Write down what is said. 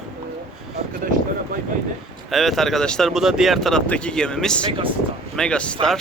Arkadaşlara bay bay de. Evet arkadaşlar, bu da diğer taraftaki gemimiz. Megastar. Megastar.